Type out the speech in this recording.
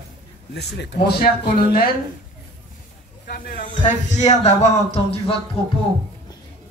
Mon cher colonel, très fier d'avoir entendu votre propos.